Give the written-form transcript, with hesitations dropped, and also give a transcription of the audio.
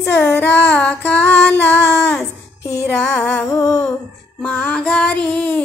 जरा खालास फिरा हो माघारी.